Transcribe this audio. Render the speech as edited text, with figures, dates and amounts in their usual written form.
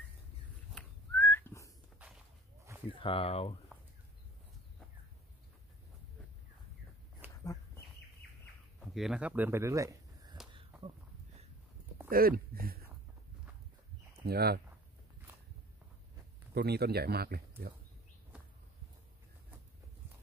สีขาว โอเคนะครับ เดินไปเรื่อยๆ เดิน เนี่ย ต้นนี้ต้นใหญ่มากเลยเดี๋ยว